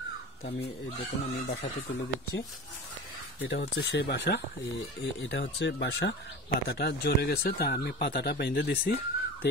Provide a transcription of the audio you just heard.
তো আমি এই দেখুন, আমি বাসাতে তুলে দিচ্ছি। এটা হচ্ছে সেই বাসা, এটা হচ্ছে বাসা। পাতাটা ঝরে গেছে, তা আমি পাতাটা বেঁধে দিছি। তো।